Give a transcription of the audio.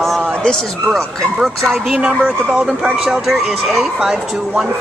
This is Brooke, and Brooke's ID number at the Baldwin Park Shelter is A5214.